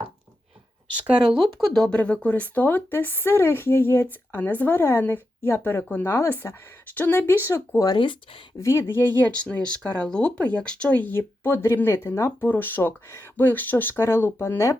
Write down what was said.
Шкаралупку добре використовувати з сирих яєць, а не з варених. Я переконалася, що найбільша користь від яєчної шкаралупи, якщо її подрібнити на порошок, бо якщо шкаралупа не